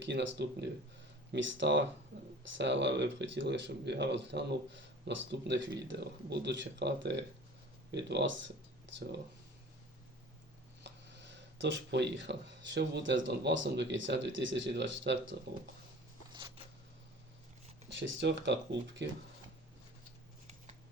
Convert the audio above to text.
Які наступні міста, села ви б хотіли, щоб я розглянув в наступних відео. Буду чекати від вас цього. Тож, поїхали. Що буде з Донбасом до кінця 2024 року? Шістерка кубків.